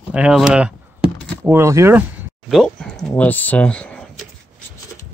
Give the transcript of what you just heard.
I have oil here. Go. Let's.